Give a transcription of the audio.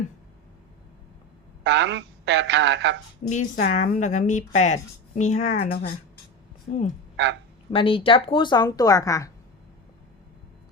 385ครับ มี3แล้วก็มี8มี5เนาะค่ะ ครับ บัดนี้จับคู่สองตัวค่ะ